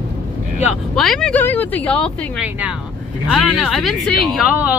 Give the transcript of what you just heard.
Yeah. Y'all. Why am I going with the y'all thing right now? I don't know. I've been saying y'all.